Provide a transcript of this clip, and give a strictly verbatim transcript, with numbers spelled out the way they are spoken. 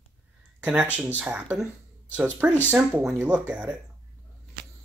Connections happen. So it's pretty simple when you look at it.